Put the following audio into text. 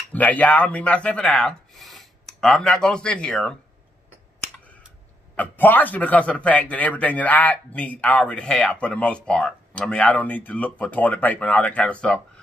Now, y'all, me, myself, and I, I'm not going to sit here, partially because of the fact that everything that I need, I already have for the most part. I mean, I don't need to look for toilet paper and all that kind of stuff.